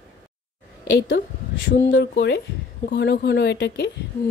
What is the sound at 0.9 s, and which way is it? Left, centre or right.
A woman's voice, left.